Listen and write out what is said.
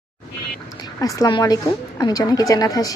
আসসালামু আলাইকুম, আমি জোনাকি জান্নাত হাসি।